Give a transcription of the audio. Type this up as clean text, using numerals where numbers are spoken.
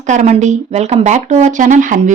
నమస్కారం అండి. Welcome back to our channel Hanvi.